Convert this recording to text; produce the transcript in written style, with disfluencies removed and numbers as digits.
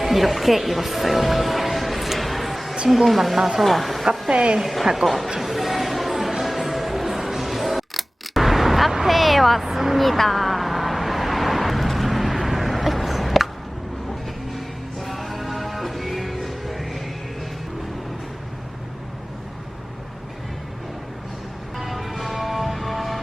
이렇게 입었어요. 친구 만나서 카페 갈 것 같아요. 카페에 왔습니다.